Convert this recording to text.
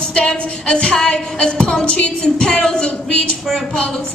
Stems as high as palm trees and petals that reach for Apollo's.